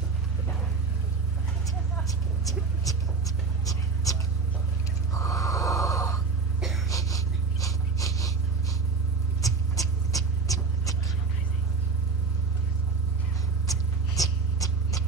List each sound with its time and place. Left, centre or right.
2.0 s vehicle: left
5.1 s snort: left
9.4 s a sound: left
13.7 s mouse: left